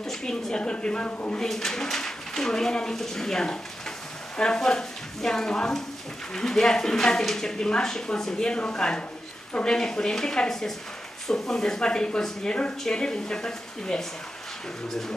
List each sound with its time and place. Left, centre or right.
0.0 s a woman's voice: centre
1.4 s a woman's voice: centre
9.8 s a woman's voice: centre